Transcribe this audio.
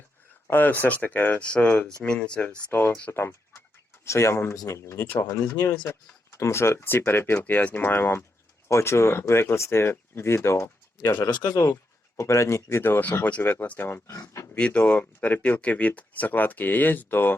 Але все ж таки, що зміниться з того, що я вам зніму? Нічого не зміниться, тому що ці перепілки я знімаю вам. Хочу викласти відео. Я вже розказував в попередніх відео, що хочу викласти вам відео перепілки від закладки яєць до.